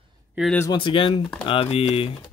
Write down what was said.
Here it is once again, the